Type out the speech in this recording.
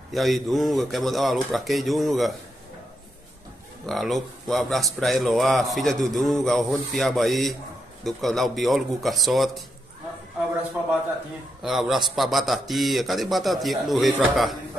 E aí, Dunga, quer mandar um alô pra quem, Dunga? Um alô, um abraço pra Eloá, filha do Dunga, o Rony Piaba aí, do canal Biólogo Caçote. Um abraço pra Batatinha. Um abraço pra Batatinha. Cadê Batatinha que não veio pra cá?